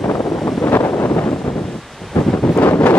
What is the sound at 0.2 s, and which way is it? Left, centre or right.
Vehicle, centre.